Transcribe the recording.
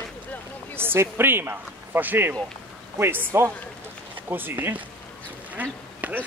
Se prima facevo questo, così, adesso.